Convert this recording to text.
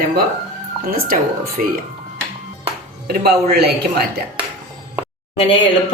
വരുമ്പോൾ അങ്ങ് stove off ചെയ്യാം. ഒരു ബൗളിലേക്ക് മാറ്റാം. അങ്ങനെ.